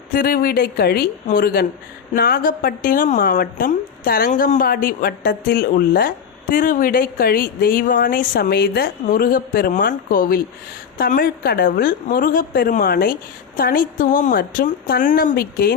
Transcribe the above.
திருவிடைக்கழி முருகன். நாகப்பட்டினம் மாவட்டம் தரங்கம்பாடி வட்டத்தில் உள்ள திருவிடைக்கழி தெய்வானை சமேத முருகப்பெருமான் கோவில். தமிழ்க்கடவுள் முருகப்பெருமானை தனித்துவம் மற்றும் தன்னம்பிக்கையின்.